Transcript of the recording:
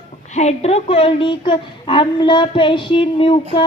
Hydrochloric आम्ल, pepsin, mucus.